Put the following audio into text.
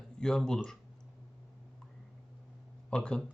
Yön budur. Bakın.